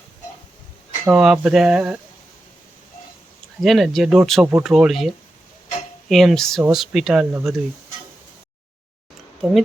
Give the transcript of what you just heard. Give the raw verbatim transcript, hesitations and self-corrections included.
તો આ બધા છે ને જે દોઢસો ફૂટ રોડ છે, એમ્સ હોસ્પિટલ ને બધું. તો.